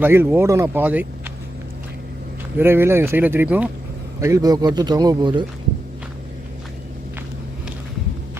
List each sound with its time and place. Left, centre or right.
0.0 s a man's voice: centre
2.6 s a man's voice: centre